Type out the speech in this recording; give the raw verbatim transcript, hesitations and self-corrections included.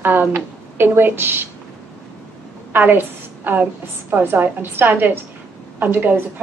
Um, in which Alice, um, as far as I understand it, undergoes a